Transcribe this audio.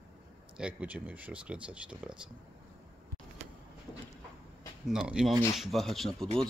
Jak będziemy już rozkręcać, to wracam. No i mamy już wahacz na podłodze.